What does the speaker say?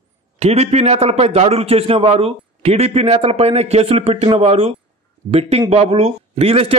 TDP నేతలపై దాడులు చేసిన వారు, టీడీపీ నేతలపైనే కేసులు పెట్టిన వారు, బెట్టింగ్ బాబులు, రియల్ ఎస్టేట్.